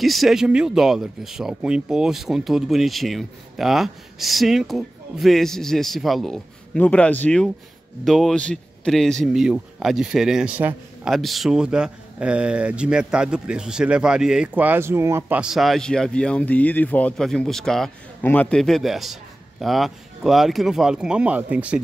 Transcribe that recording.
Que seja $1.000, pessoal, com imposto, com tudo bonitinho, tá? 5 vezes esse valor. No Brasil, 12, 13 mil. A diferença absurda de metade do preço. Você levaria aí quase uma passagem de avião de ida e volta para vir buscar uma TV dessa, tá? Claro que não vale com uma mala, tem que ser.